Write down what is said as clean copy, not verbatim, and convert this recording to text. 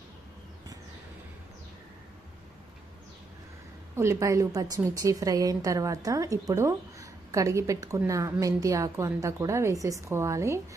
ఉల్లిపాయలు పచ్చిమిర్చి ఫ్రై అయిన తర్వాత ఇప్పుడు కడిగి పెట్టుకున్న మెంతి ఆకు అంతా కూడా వేసేసుకోవాలి.